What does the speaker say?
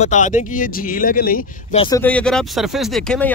बता दें कि ये झील है कि नहीं। वैसे तो ये अगर आप सरफेस देखें ना।